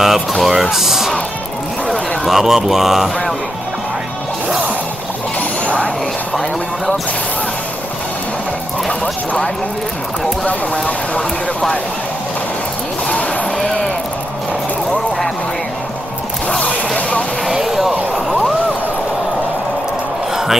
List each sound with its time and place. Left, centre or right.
0.0 s speech: centre
10.4 s speech: left
16.4 s music: left
17.5 s a sound: centre